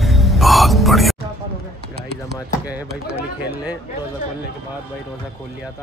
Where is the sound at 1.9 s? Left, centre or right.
Right.